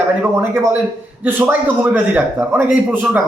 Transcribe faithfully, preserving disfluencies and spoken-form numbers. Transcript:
যাবেন। এবং অনেকে বলেন যে সবাই তো হোমিওপ্যাথি ডাক্তার, অনেকে এই প্রশ্নটা।